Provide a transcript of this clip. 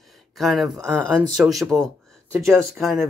kind of unsociable, to just kind of